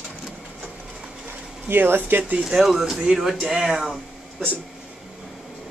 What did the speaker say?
Yeah, let's get the elevator down. Listen.